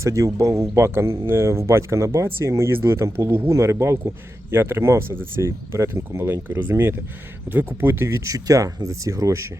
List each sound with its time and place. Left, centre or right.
0.0 s speech: right